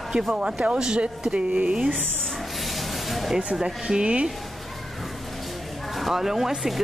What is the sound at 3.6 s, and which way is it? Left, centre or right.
Speech, right.